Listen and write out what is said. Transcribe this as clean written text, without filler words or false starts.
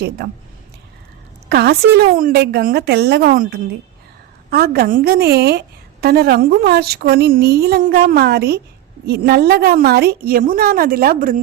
చేద్దాం. కాశీలో ఉండే గంగ తెల్లగా ఉంటుంది. ఆ గంగనే తన రంగు మార్చుకొని నీలంగా మారి నల్లగా మారి యమునా నదిలా.